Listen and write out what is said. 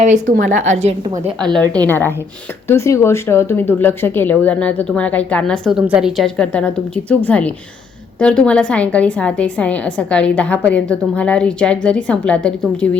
त्यावेळेस तुम्हाला अर्जंटमध्ये अलर्ट येणार आहे. दुसरी गोष्ट, तुम्ही दुर्लक्ष केलं, उदाहरणार्थ तुम्हाला काही कारणास्तव तुमचा रिचार्ज करताना तुमची चूक झाली, तर तुम्हाला सायंकाळी 6 ते सकाळी 10पर्यंत तुम्हाला रिचार्ज जरी संपला तरी तुमची